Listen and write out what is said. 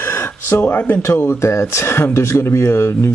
So I've been told that there's going to be a new